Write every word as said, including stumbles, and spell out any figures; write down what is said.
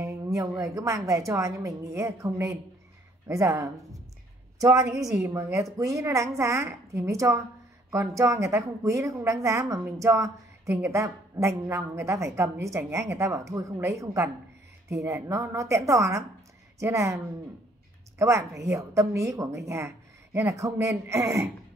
Nhiều người cứ mang về cho nhưng mình nghĩ không nên. Bây giờ cho những cái gì mà người ta quý nó đáng giá thì mới cho, còn cho người ta không quý nó không đáng giá mà mình cho thì người ta đành lòng người ta phải cầm, chứ chẳng nhẽ người ta bảo thôi không lấy không cần thì là nó nó tiễn tò lắm. Chứ là các bạn phải hiểu tâm lý của người nhà, nên là không nên.